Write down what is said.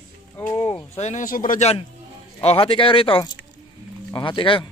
Oo, sa'yo na yung sobra dyan. Oh, hati kayo rito. Oh, hati kayo.